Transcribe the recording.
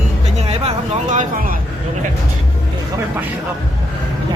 เป็นยังไงบ้างครับน้องเล่าให้ฟังหน่อย ยกแรก เขาไม่ไปครับ